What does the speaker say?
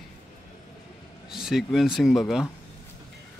Sequencing बघा.